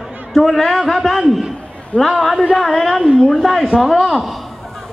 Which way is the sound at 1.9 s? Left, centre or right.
Left.